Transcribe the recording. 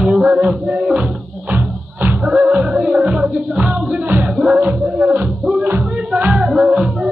Everybody get your arms in the air. Who is me?